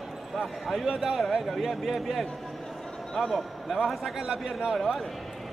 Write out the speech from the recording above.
Va, ayúdate ahora, venga, bien, bien, bien. Vamos, la vas a sacar la pierna ahora, ¿vale?